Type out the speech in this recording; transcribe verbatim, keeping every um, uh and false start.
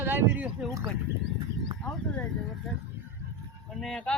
આવી રહ્યો છે ઉપર, આવતો જાય છે વરસાદ. અને.